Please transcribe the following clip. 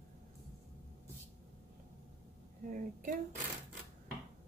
There we go.